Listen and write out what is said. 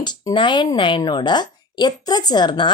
99നോട് എത്ര ചേർന്നാൽ?